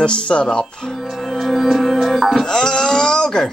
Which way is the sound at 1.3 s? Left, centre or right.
Centre.